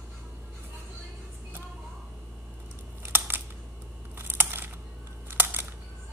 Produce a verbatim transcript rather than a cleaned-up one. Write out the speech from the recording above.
(no speech)